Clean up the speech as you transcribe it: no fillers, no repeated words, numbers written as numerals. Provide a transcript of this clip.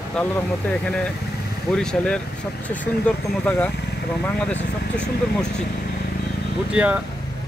আল্লাহর রহমতে এখানে বরিশালের সবচেয়ে সুন্দরতম জায়গা এবং বাংলাদেশের সবচেয়ে সুন্দর মসজিদ গুটিয়া।